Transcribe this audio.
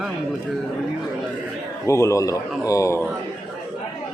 உங்களுக்கு ரிவ்யூ எல்லாம் கிடைக்கும். கூகுள் வந்துடும். ஓ.